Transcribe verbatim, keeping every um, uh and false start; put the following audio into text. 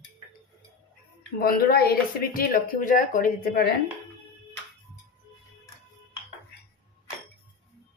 বন্ধুরা, এই রেসিপিটি লক্ষ্মী পূজা করে দিতে পারেন।